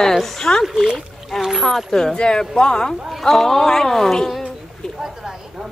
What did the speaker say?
Hand it and Harder. In the bone. Oh. 5 feet.